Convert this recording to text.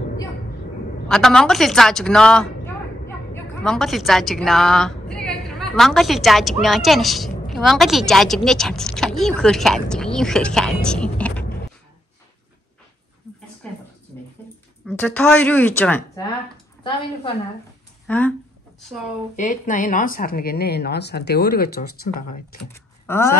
Одоо монгол хэл зааж өгнө. Монгол хэл зааж өгнө. Монгол хэл зааж өгнө. Чанаш. Монгол хэл зааж өгнө чамд. Ийм хөөрхөн амьтан, ийм хөөрхөн амьтан. За, та хоёр юу хийж байгаа юм? За. За, миний хүн хар. Аа? So Эдна энэ он сарна гинэ, энэ он сар. Тэгээ өөрийгөө зурчихсан байгаа байдаг. Аа.